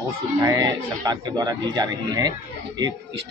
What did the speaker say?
वो सुविधाएं सरकार के द्वारा दी जा रही हैं। एक।